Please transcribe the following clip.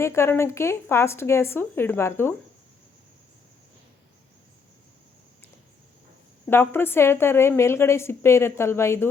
ಕಾರಣಕ್ಕೆ fast gas ಇಡಬಾರ್ದು. Doctors ಹೇಳ್ತಾರೆ ಮೇಲ್ಗಡೆ ಸಿಪ್ಪೆ ಇರುತ್ತಲ್ವ, ಇದು.